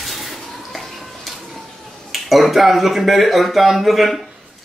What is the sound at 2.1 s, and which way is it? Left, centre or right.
Speech, centre.